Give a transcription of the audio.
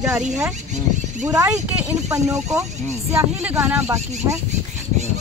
जारी है, बुराई के इन पन्नों को स्याही लगाना बाकी है।